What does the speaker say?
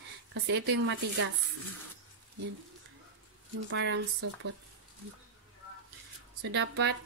Kasi ito yung matigas. Yan. Yung parang supot. So, dapat